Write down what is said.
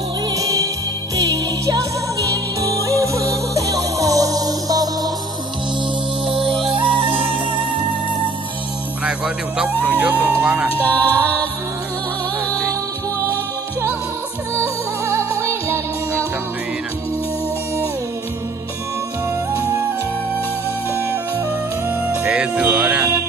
Tình trăm nghìn núi vương theo một bóng người. Con này có điều tốc đường trước luôn các bác này. Các bác có thể chỉnh chậm tùy này. Để rửa này.